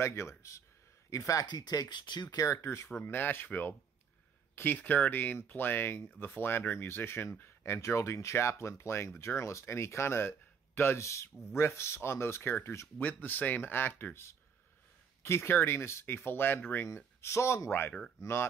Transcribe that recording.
Regulars. In fact, he takes two characters from Nashville, Keith Carradine playing the philandering musician and Geraldine Chaplin playing the journalist, and he kind of does riffs on those characters with the same actors. Keith Carradine is a philandering songwriter, not